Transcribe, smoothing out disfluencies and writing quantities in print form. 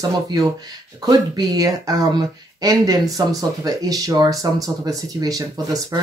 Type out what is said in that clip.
Some of you could be ending some sort of an issue or some sort of a situation for this person.